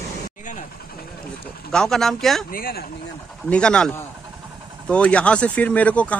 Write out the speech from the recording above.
गांव का नाम क्या है? नेगानाल। तो यहाँ से फिर मेरे को कहाँ